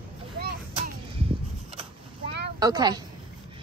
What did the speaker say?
Okay.